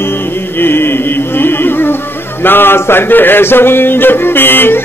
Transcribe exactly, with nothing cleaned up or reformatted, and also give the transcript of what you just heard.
నా సందేశం చెప్పి.